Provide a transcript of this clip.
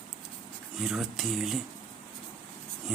27.